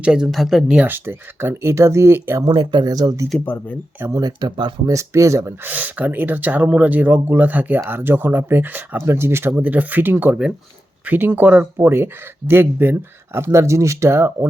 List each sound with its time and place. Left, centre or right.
0.0 s speech: centre
0.8 s speech: right
2.4 s speech: right
3.4 s speech: left
4.2 s speech: right
4.9 s speech: right
5.6 s speech: right